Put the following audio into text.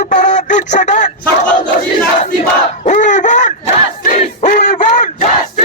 পাড়া দিচ্ছে ডাক। সকল দোষী শাস্তি পাক। We want justice. We want justice.